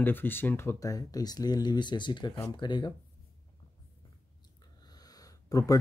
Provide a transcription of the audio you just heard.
Deficient होता है, तो इसलिए लिविस एसिड का काम करेगा। प्रॉपर्टी।